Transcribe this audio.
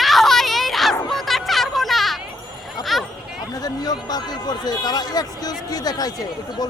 না হয় এই রাজপথ আর ছাড়বো না। আপু, আপনাদের নিয়োগ বাতিল করছে, তারা এক্সকিউজ কি দেখাইছে একটু বলবেন?